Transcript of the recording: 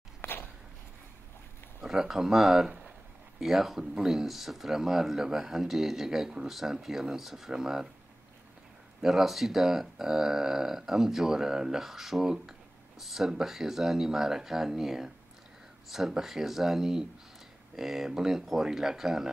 ڕەقەمار یاخود بڵین سفرەمار، لە بە هەندێ جێگای کوردستان پێڵێن سفرەمار. لە ڕاستیدا ئەم جۆرە لە خشۆک سەر بە خێزانی مارەکان نییە، سەر بە خێزانی بڵێن قۆریلاکانە.